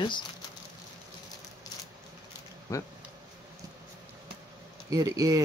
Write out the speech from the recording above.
Whoop. It